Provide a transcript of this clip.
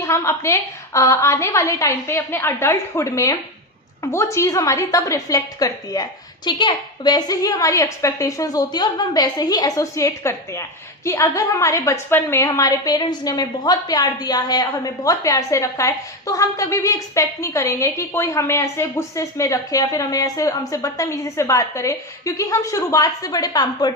हम अपने आने वाले टाइम पे अपने अडल्टहुड में वो चीज हमारी तब रिफ्लेक्ट करती है, ठीक है। वैसे ही हमारी एक्सपेक्टेशंस होती है और हम वैसे ही एसोसिएट करते हैं कि अगर हमारे बचपन में हमारे पेरेंट्स ने हमें बहुत प्यार दिया है और हमें बहुत प्यार से रखा है, तो हम कभी भी एक्सपेक्ट नहीं करेंगे कि कोई हमें ऐसे गुस्से में रखे या फिर हमें ऐसे हमसे बदतमीजी से बात करे, क्योंकि हम शुरुआत से बड़े पैम्पर्ड।